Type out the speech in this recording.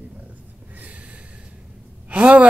All